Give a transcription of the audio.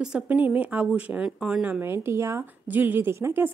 तो सपने में आभूषण, ऑर्नामेंट या ज्वेलरी देखना कैसा?